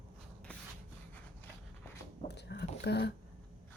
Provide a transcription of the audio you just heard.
자, 아까.